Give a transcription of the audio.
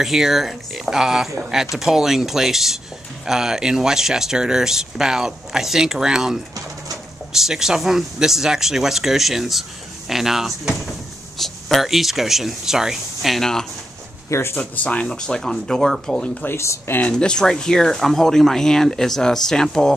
Here at the polling place in Westchester, there's about, I think, around 6 of them. This is actually West Goshen's, and or East Goshen, sorry. And here's what the sign looks like on the door, polling place. And this right here, I'm holding in my hand, is a sample.